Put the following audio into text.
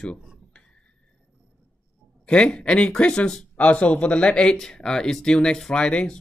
2. Okay, any questions? So for the lab 8, it's due next Friday.